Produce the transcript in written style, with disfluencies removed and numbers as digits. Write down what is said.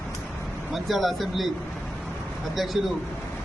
Mancherial assembly అధ్యక్షులు.